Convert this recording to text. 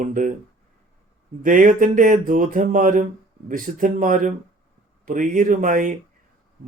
ഉണ്ട്. ദൈവത്തിന്റെ ദൂതന്മാരും വിശുദ്ധന്മാരും പ്രിയരുമായി.